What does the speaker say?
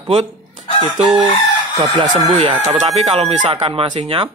Itu bablas sembuh ya. Tapi kalau misalkan masih nyabut